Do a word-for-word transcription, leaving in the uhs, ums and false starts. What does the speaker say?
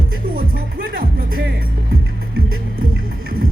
ตัวท็อประดับประเทศ